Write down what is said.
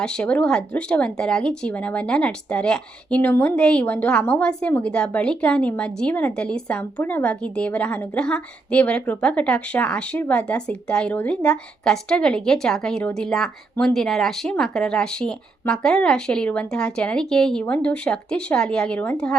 ರಾಶಿಯವರು ಅದೃಷ್ಟವಂತರಾಗಿ ಜೀವನವನ್ನು ನಡೆಸ್ತಾರೆ. ಇನ್ನು ಮುಂದೆ ಈ ಒಂದು ಅಮಾವಾಸ್ಯೆ ಮುಗಿದ ಬಳಿಕ ನಿಮ್ಮ ಜೀವನದಲ್ಲಿ ಸಂಪೂರ್ಣವಾಗಿ ದೇವರ ಅನುಗ್ರಹ, ದೇವರ ಕೃಪಾ ಕಟಾಕ್ಷ, ಆಶೀರ್ವಾದ ಸಿಗ್ತಾ ಇರೋದ್ರಿಂದ ಕಷ್ಟಗಳಿಗೆ ಜಾಗ ಇರೋದಿಲ್ಲ. ಮುಂದಿನ ರಾಶಿ ಮಕರ ರಾಶಿ. ಮಕರ ರಾಶಿಯಲ್ಲಿರುವಂತಹ ಜನರಿಗೆ ಈ ಒಂದು ಶಕ್ತಿಶಾಲಿಯಾಗಿರುವಂತಹ